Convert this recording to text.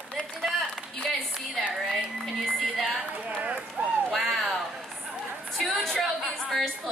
Lift it up. You guys see that, right? Can you see that? Wow. Two trophies, first place.